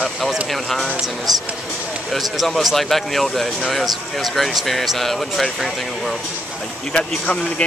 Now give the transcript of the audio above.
I was with him and Hines, and it was almost like back in the old days. You know, it was a great experience, and I wouldn't trade it for anything in the world. You come to the game.